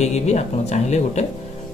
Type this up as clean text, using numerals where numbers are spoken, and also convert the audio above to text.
ବି ଆପଣ ଚାହିଁଲେ ଗୋଟେ।